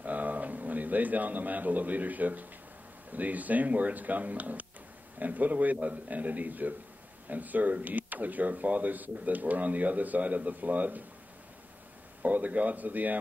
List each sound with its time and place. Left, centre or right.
0.0 s speech: right
12.2 s speech: right